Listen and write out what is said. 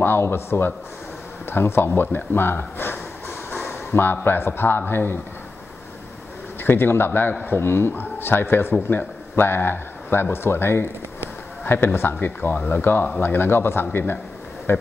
เอาบทสวด ทั้งสองบทเนี่ย มาแปลสภาพให้ คือจริงลำดับแรกผมใช้ Facebook เนี่ยแปลบทสวดให้เป็นภาษาอังกฤษก่อน แล้วก็หลังจากนั้นก็เอาภาษาอังกฤษเนี่ยไป